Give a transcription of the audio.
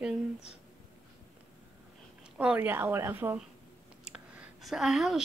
Oh yeah, whatever. So I have a